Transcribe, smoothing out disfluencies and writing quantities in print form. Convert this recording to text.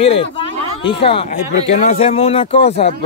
Mire, hija, ay, ¿por qué no hacemos una cosa?